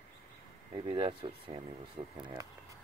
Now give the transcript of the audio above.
Maybe that's what Sammy was looking at.